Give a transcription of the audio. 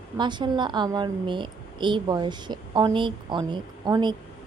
মাশাআল্লাহ, আমার মেয়ে এই বয়সে অনেক অনেক অনেক।